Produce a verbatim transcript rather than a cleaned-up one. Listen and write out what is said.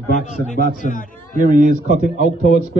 Batson, Batson. Here he is cutting out towards square.